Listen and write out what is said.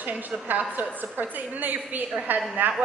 Change the path so it supports it, even though your feet are heading that way.